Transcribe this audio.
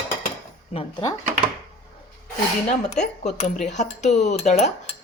ನಂತರ ಪುದೀನ ಮತ್ತು ಕೊತ್ತಂಬರಿ 10 ದಳ.